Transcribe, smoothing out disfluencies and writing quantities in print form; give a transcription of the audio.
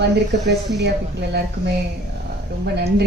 வந்திருக்க press media people எல்லாருக்குமே ரொம்ப நன்றி.